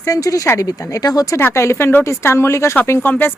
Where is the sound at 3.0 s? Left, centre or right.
Left.